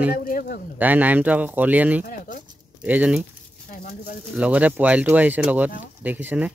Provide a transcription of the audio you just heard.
তাইৰ নামটো আকৌ কলিয়ানী এইজনী। লগতে পোৱালিটো আহিছে লগত, দেখিছেনে?